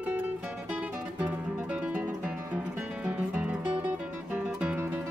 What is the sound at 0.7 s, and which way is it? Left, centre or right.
Music, centre.